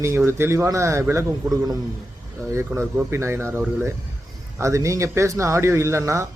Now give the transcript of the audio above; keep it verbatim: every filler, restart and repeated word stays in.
நீங்கள் ஒரு தெளிவான விளக்கம் கொடுக்கணும் இயக்குனர் கோபி நாயனார் அவர்களே. அது நீங்கள் பேசின ஆடியோ இல்லைன்னா.